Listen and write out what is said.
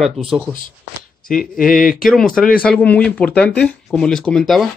Tus ojos. ¿Sí? Quiero mostrarles algo muy importante, como les comentaba.